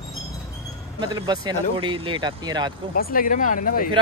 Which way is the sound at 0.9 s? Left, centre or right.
Centre.